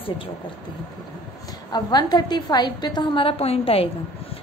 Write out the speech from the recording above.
Draw करते हैं फिर हम। अब 135 पे तो हमारा पॉइंट आएगा।